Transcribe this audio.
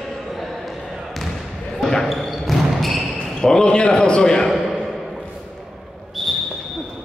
Ponownie Rafał Soja.